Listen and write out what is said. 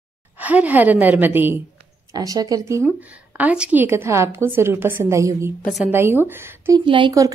हर हर नर्मदे। आशा करती हूँ आज की ये कथा आपको जरूर पसंद आई होगी। पसंद आई हो तो एक लाइक और